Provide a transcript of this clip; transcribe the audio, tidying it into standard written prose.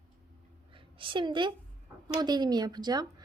Şimdi modelimi yapacağım.